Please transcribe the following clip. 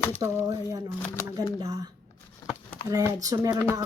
Ito, ayan o, maganda. Red. So, meron na.